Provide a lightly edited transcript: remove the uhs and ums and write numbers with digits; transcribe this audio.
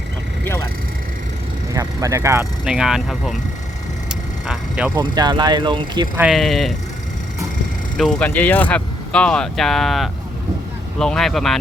เที่ยวกัน นี่ครับบรรยากาศในงานครับผม อ่ะเดี๋ยวผมจะไล่ลงคลิปให้ ดูกันเยอะๆครับ ก็จะ ลงให้ประมาณ